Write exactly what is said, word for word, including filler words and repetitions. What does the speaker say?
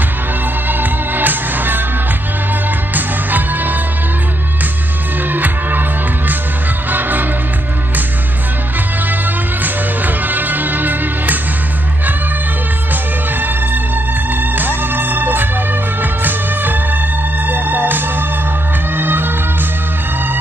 Not over. They're just letting the next one. What? They're just letting the next one. See? See that guy over there?